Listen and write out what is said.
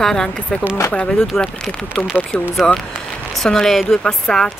Anche se comunque la vedo dura perché è tutto un po' chiuso. Sono le 2 passate.